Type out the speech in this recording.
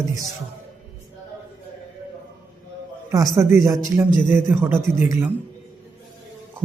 দৃশ্য। রাস্তা দিয়ে যাচ্ছিলাম, যেতে যেতে হঠাৎই দেখলাম।